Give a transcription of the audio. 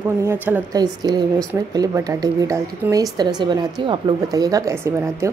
को नहीं अच्छा लगता, इसके लिए मैं उसमें पहले बटाटे भी डालती हूँ। तो मैं इस तरह से बनाती हूँ, आप लोग बताइएगा कैसे बनाते हो।